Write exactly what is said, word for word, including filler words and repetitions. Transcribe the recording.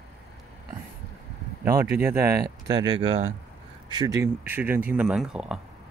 然后直接在在这个市政市政厅的门口啊。